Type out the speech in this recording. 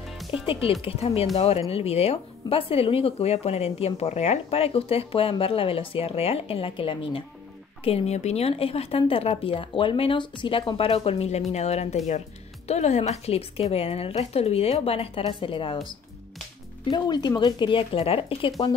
Este clip que están viendo ahora en el video va a ser el único que voy a poner en tiempo real para que ustedes puedan ver la velocidad real en la que lamina, que en mi opinión es bastante rápida, o al menos si la comparo con mi laminador anterior. Todos los demás clips que vean en el resto del video van a estar acelerados. Lo último que quería aclarar es que cuando